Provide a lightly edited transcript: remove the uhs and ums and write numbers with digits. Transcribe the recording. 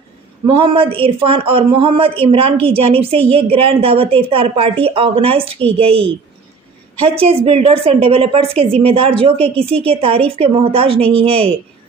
मोहम्मद इरफान और मोहम्मद इमरान की जानिब से ये ग्रैंड दावत इफ्तार पार्टी ऑर्गेनाइज्ड की गई। HS builders and developers के ज़िम्मेदार, जो कि किसी के तारीफ़ के मोहताज नहीं है।